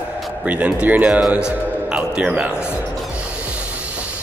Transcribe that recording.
Breathe in through your nose, out through your mouth.